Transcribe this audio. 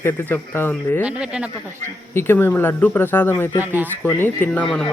అయితే చెప్తా ఉంది. ఇక మేము లడ్డు ప్రసాదం అయితే తీసుకొని తిన్నాం.